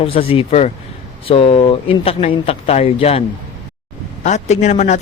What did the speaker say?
Sa zipper. So, intact na intact tayo dyan. At tignan naman natin.